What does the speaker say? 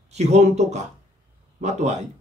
基本とか、あとは